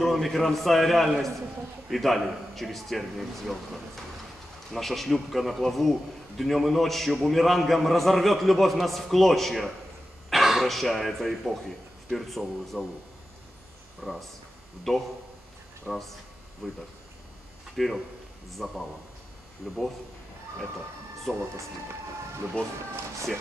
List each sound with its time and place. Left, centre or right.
0.0 s a man's voice: centre
14.0 s a man's voice: centre
21.3 s speech: centre
22.6 s speech: centre